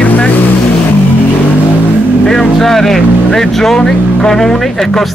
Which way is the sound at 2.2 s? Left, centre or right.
Centre.